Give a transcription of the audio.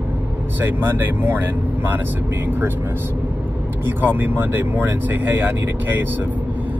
Say Monday morning, minus it being Christmas, you call me Monday morning and say, hey, I need a case of